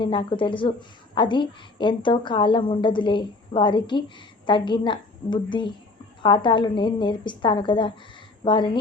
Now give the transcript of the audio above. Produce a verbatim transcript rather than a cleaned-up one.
నాకు తెలుసు. అది ఎంతో కాలం ఉండదులే. వారికి తగిన బుద్ధి పాఠాలు నేను నేర్పిస్తాను కదా. వారిని.